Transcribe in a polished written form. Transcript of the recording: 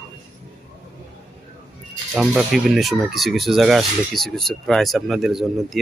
তো আমরা বিভিন্ন সময় কিছু কিছু জায়গা আসলে কিছু কিছু প্রাইস আপনাদের জন্য দিয়ে।